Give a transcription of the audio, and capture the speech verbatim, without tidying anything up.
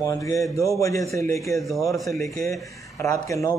पहुंच गए। दो बजे से लेके ज़ोहर से लेके रात के नौ।